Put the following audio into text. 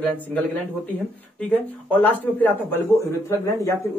Gland single gland होती है, ठीक है। और लास्ट में फिर आता है bulbo urethral gland, या फिर।